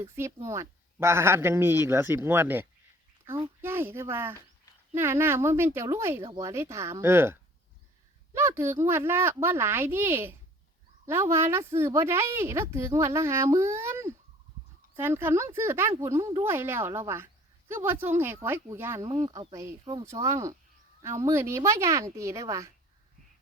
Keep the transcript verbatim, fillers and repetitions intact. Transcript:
สิบงวด บ้านยังมีอีกเหรอสิบงวดเนี่ย เอายายเลยว่าหน้าหน้ามันเป็นเจ้ารวยเหรอบ่ได้ถาม เออ เราถืองวดละบ่หลายดิเราว่าเราซื้อบ่ได้เราถืองวดละห้าหมื่นสันคันมึงซื้อตั้งผุนมึงด้วยแล้วเราว่าคือบ่ส่งให้ข่อยกูย่านมึงเอาไปลงช่อง เอามือนี้บ่ย่านตีเลยว่ะ